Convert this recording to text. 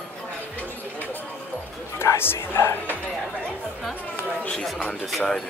You guys see that? She's undecided.